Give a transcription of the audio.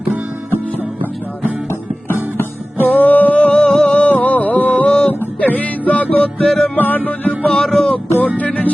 সংসারে। ও এই জগতের মানুষ বড় কঠিন।